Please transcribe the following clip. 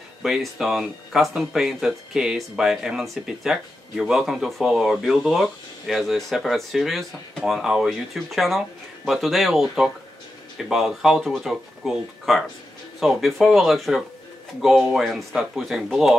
Based on custom painted case by MNCPTech. You're welcome to follow our build log as a separate series on our YouTube channel. But today we'll talk about how to water cool cars. So before we'll actually go and start putting